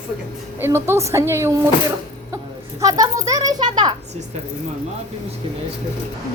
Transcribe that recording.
Inutusan niya yung mudir. Hada mudir eh, siya da. Sister Iman, ما في مشكلة، ايش كده؟